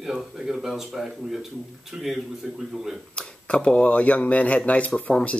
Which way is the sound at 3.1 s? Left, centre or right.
Centre.